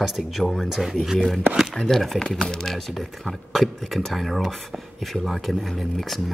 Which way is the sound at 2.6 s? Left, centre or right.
Centre.